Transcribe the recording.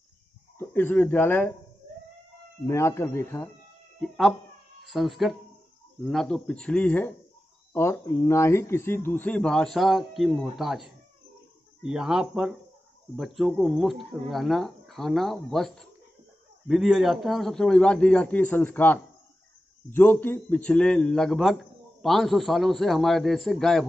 तो इस विद्यालय में आकर देखा कि अब संस्कृत ना तो पिछड़ी है और ना ही किसी दूसरी भाषा की मोहताज है। यहाँ पर बच्चों को मुफ्त रहना, खाना, वस्त्र भी दिया जाता है और सबसे बड़ी बात दी जाती है संस्कार, जो कि पिछले लगभग 500 सालों से हमारे देश से गायब।